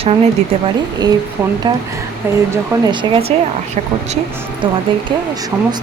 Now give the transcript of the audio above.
সামনে দিতে পারি। এই ফোনটা যখন এসে গেছে, আশা করছি তোমাদেরকে সমস্ত।